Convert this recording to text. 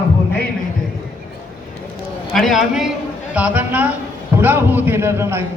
होणे नहीं देते. आणि आम्ही दादांना पुढा होऊ दिलेलं नाही.